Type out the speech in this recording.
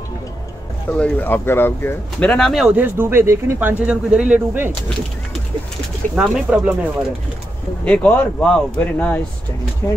अच्छा लग रहा है। आपका नाम क्या है? मेरा नाम है अवधेश दुबे। देखे नहीं 5-6 जन को इधर ही ले डूबे, नाम में ही प्रॉब्लम है हमारा। एक और, वाह वेरी नाइस।